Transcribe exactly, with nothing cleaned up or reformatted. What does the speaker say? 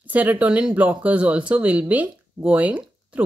Serotonin blockers also will be going through.